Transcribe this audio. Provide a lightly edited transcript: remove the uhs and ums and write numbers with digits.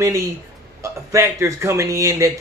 Many factors coming in that